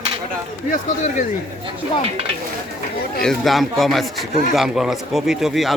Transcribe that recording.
পেঁয়াজ কত করে কেজি? এর দাম কম আছে, খুব দাম কম আছে। কপি টপি আলু।